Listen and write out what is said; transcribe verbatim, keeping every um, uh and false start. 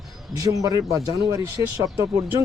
ডিসেম্বরের বা জানুয়ারির শেষ সপ্তাহ পর্যন্ত।